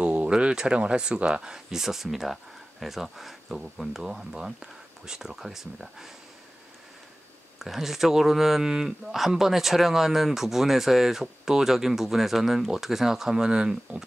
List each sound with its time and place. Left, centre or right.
0.0 s speech: right; by 6.0 s centre
7.5 s speech: centre